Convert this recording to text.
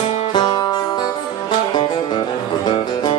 (no speech)